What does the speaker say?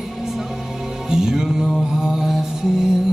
You know how I feel.